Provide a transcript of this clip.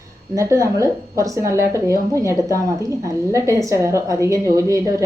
എന്നിട്ട് നമ്മൾ കുറച്ച് നല്ലതായിട്ട് വേകുമ്പോൾ ഇനി എടുത്താൽ മതി. നല്ല ടേസ്റ്റാണ്. വേറെ അധികം ജോലിയില്ല. ഒരു.